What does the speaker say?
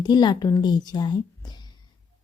ती लाटून घ्यायची आहे.